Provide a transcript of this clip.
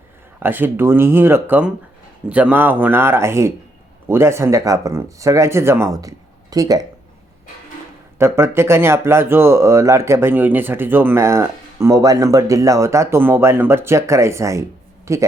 अशी दोन्हीही रक्कम जमा होणार आहेत उद्या संध्याकाळपर्यंत सगळ्यांचे जमा होतील. ठीक आहे. तर प्रत्येकाने आपला जो लाडक्या बहीण योजनेसाठी जो मोबाईल नंबर दिला होता तो mobile number check करायचा आहे. ठीक आहे.